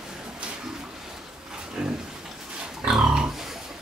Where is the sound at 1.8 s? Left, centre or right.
Centre.